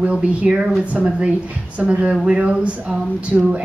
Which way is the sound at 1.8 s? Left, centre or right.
Centre.